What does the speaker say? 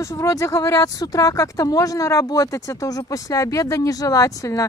Вроде говорят, с утра как-то можно работать, это уже после обеда нежелательно.